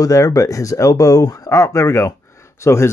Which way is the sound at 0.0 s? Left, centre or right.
Left.